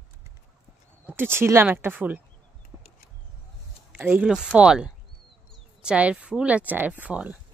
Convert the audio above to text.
একটু ছিলাম একটা ফুল। আর এইগুলো ফল, চায়ের ফুল আর চায়ের ফল।